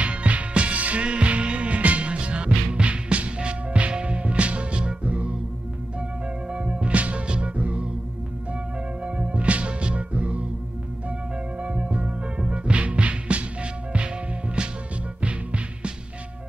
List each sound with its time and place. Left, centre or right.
0.0 s music: right
9.0 s music: right